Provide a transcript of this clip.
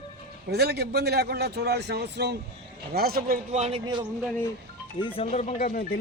ప్రజలకు ఇబ్బంది లేకుండా చూడాల్సిన అవసరం రాష్ట్ర ప్రభుత్వానికి మీద ఉందని ఈ సందర్భంగా మేము.